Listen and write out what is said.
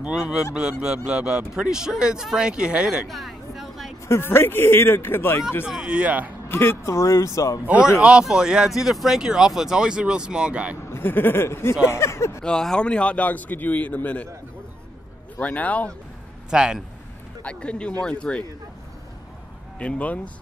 Blah, blah, blah, blah, blah, blah. Pretty sure it's Frankie Hejduk. Frankie Hejduk could just get through some. Or awful. Yeah, it's either Frankie or awful. It's always a real small guy. So, How many hot dogs could you eat in a minute? Right now? 10. I couldn't do more than 3. In buns?